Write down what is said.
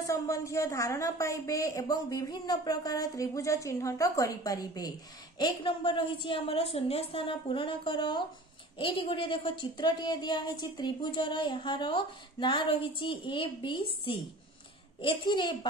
ସମ୍ବନ୍ଧୀୟ ଧାରଣା ପାଇବେ ଏବଂ ବିଭିନ୍ନ ପ୍ରକାର ତ୍ରିଭୁଜ ଚିହ୍ନଟ କରିପାରିବେ। 1 ନମ୍ବର ରହିଛି ଆମର ଶୂନ୍ୟସ୍ଥାନ ପୂରଣ କର। ଏଇଠି ଗୋଟିଏ ଦେଖ ଚିତ୍ରଟିଏ ଦିଆହେଇଛି ତ୍ରିଭୁଜର, ଏହାର ନାଁ ରହିଛି ABC। ଏଥିରେ।